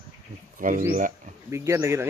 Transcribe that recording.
Wala. Bigyan lagi na.